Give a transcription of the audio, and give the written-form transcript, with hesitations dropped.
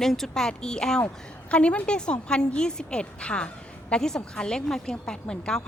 1.8 EL คันนี้เป็นปี 2021 ค่ะ และที่สำคัญเลขไมล์เพียง